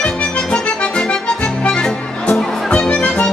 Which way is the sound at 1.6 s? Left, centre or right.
Left.